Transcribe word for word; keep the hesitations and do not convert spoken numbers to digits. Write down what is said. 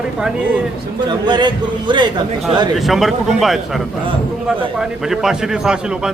पाणी शंभर एक उमरे आहेत आमचे. हे शंभर कुटुंब आहेत सर. कुटुंबाचं पाणी म्हणजे पाचशे ते सहाशे लोकांचं.